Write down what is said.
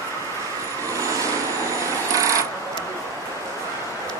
(no speech)